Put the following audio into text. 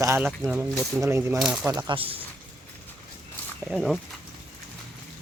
Alat na naman, buti na lang hindi malakas. Ayan oh.